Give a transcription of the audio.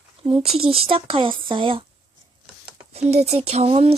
뭉치기 시작하였어요. 근데 제 경험.